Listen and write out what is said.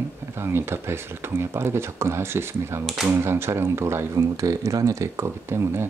해당 인터페이스를 통해 빠르게 접근할 수 있습니다. 뭐 동영상 촬영도 라이브 모드의 일환이 될 거기 때문에.